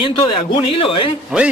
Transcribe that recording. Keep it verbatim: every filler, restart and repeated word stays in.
De algún hilo, ¿eh? Oui.